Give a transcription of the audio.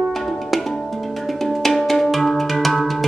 (no speech)